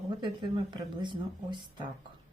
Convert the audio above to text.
Виходитиме приблизно ось так.